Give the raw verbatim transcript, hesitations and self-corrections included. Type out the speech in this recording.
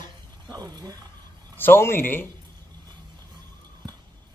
ဆုံးပြီလေ။